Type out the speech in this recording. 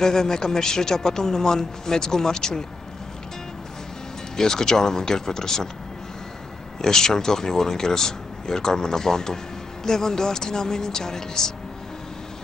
Որևէ մեկը մեր շրջապատում նման մեծ գումար չունի։ Ես կճարեմ, ընկեր Պետրոսյան։ Ես չեմ թողնի, որ ընկերս երկար մնա բանտում։ Լևոն, դու արդեն ամեն ինչ արել ես։